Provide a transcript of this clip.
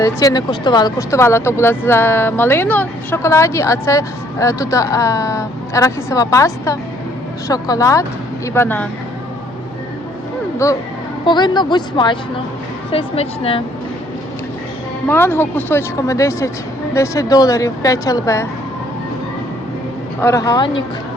Ці не куштувала. Куштувала, то була з малину в шоколаді, а це тут арахісова паста, шоколад і банан. Повинно бути смачно. Все смачне. Манго кусочками 10 доларів, 5 LB. Organic.